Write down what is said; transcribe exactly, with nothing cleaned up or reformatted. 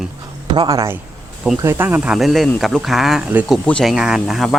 เพราะอะไร ผมเคยตั้งคำถามเล่นๆกับลูกค้าหรือกลุ่มผู้ใช้งานนะครับว่า